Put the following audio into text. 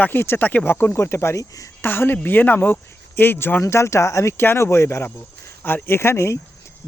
যাকে ইচ্ছা তাকে ভক্ষণ করতে পারি, তাহলে বিয়ে নামক এই জঞ্জালটা আমি কেন বয়ে বেড়াবো? আর এখানেই।